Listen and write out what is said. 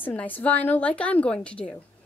Some nice vinyl like I'm going to do.